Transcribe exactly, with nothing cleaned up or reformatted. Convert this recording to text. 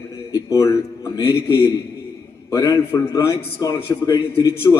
ഇപ്പോൾ അമേരിക്കയിൽ ഒരാൾ full bright scholarship കഴിഞ്ഞ് തിരിച്ചു.